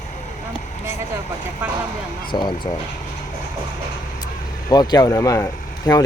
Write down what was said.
แม่ก็จะบอกจะฟังลำเรื่องเนาะ สอนสอน พ่อแก้วนะมาแถว